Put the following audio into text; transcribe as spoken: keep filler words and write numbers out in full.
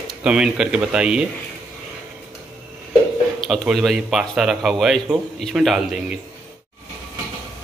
Comment करके बताइए। और थोड़ी देर बाद ये पास्ता रखा हुआ है, इसको इसमें डाल देंगे।